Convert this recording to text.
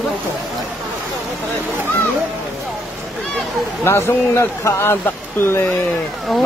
Na·songna ka·a dakpile.